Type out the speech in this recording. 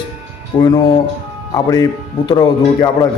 કોઈનો આપણી પુત્રવધુ કે આપણા.